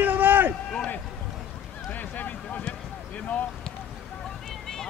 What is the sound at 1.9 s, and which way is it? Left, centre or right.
Vehicle, left.